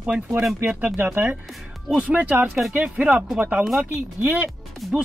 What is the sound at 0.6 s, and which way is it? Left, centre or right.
Speech, right.